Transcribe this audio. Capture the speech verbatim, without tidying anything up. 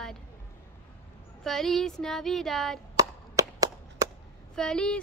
Feliz Navidad. Feliz.